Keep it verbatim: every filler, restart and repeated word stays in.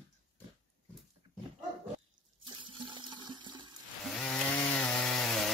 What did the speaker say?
(no speech)